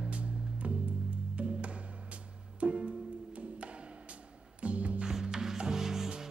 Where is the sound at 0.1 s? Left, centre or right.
Right.